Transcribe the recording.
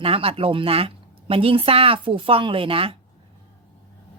น้ำอัดลมนะ มันยิ่งซ่าฟูฟ่องเลยนะ